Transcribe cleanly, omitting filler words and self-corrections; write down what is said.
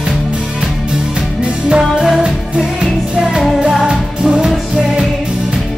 There's not a thing that I would change.